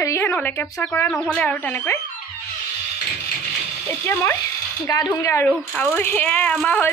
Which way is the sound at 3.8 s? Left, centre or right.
Left.